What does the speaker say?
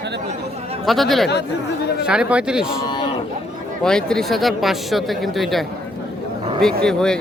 কত দিলেন? 35.5। 35,500-তে কিন্তু এটা বিক্রি হয়ে।